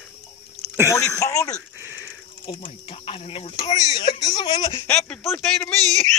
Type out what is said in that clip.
40 pounder. Oh my God, I never caught anything like this in my life. Happy birthday to me.